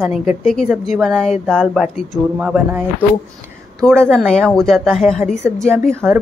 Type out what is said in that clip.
गट्टे की सब्जी बनाए, दाल बाटी चूरमा बनाए, तो थोड़ा सा नया हो जाता है। हरी सब्जियां भी हर